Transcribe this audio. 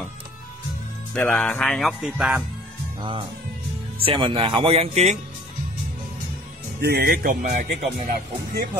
Đây là hai ốc titan. Xe mình không có gắn kiến. Riêng cái cùm này là khủng khiếp hơn.